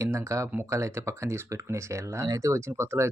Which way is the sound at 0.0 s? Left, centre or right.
Right.